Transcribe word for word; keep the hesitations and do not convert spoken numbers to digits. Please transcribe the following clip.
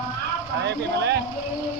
มาเลยพี่มาเลย